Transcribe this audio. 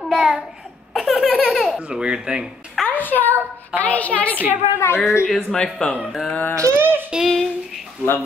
No. This is a weird thing. I'll show the camera my Where is my phone? Love.